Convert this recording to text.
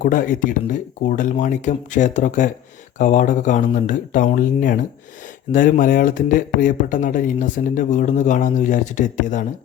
കൂടെ എത്തിയിട്ടുണ്ട്. കൂടൽമാണിക്യം ക്ഷേത്രമൊക്കെ കവാടമൊക്കെ കാണുന്നുണ്ട്. ടൗണിൽ തന്നെയാണ്. എന്തായാലും മലയാളത്തിന്റെ പ്രിയപ്പെട്ട നടൻ ഇന്നസെൻറ്റിന്റെ വീടൊന്ന് കാണാമെന്ന് വിചാരിച്ചിട്ട് എത്തിയതാണ്.